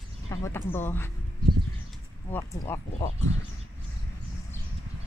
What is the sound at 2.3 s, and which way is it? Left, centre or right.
Speech, centre.